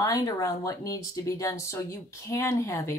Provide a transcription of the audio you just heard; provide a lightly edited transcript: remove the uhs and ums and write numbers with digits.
Mind around what needs to be done so you can have a